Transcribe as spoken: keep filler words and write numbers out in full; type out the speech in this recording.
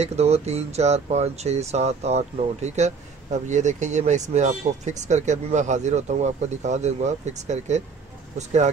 एक दो तीन चार पाँच छः सात आठ नौ, ठीक है। अब ये देखें, ये मैं इसमें आपको फिक्स करके अभी मैं हाजिर होता हूँ, आपको दिखा दूँगा फिक्स करके। उसके आगे।